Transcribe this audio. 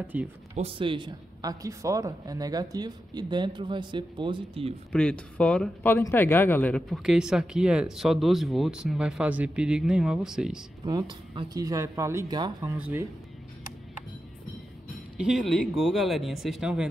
Ou seja, aqui fora é negativo e dentro vai ser positivo. Preto fora. Podem pegar, galera, porque isso aqui é só 12 volts, não vai fazer perigo nenhum a vocês. Pronto, aqui já é para ligar, vamos ver. E ligou, galerinha, vocês estão vendo.